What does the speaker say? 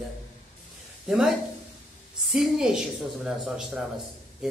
Demak, сильнейший so'zi bilan solishtiramiz.